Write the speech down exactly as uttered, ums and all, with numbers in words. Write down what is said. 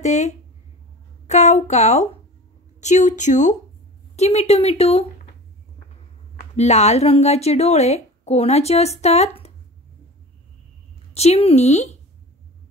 ते काव काव, चिव चिव की मिटू मिटू? लाल रंगाचे डोळे कोणाचे असतात? चिमणी.